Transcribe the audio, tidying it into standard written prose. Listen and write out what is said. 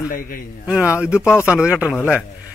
ഇതിപ്പോ അവസാനത് കെട്ടണം അല്ലേ?